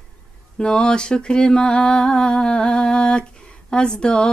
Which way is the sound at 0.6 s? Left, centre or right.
Centre.